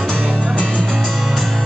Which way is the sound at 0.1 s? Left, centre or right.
Right.